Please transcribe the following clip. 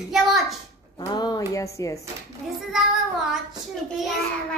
Yeah, watch. Ah, yes. This is our watch.